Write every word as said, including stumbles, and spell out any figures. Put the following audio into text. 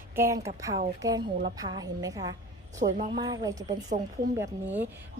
แกงกะเพราแกงโหระพาเห็นไหมคะ สวยมากๆเลยจะเป็นทรงพุ่มแบบนี้